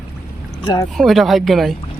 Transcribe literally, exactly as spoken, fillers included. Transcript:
যাক। ওইটা ভাগ্য নাই।